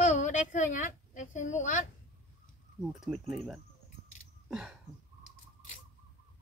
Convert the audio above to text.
ដែលឃើញអត់ដែលឃើញមុខអត់? ថ្មិចភ្នែកបាទ។